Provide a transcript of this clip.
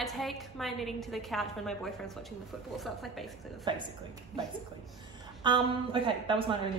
I take my knitting to the couch when my boyfriend's watching the football, so that's like basically the same. Basically. Okay, that was my only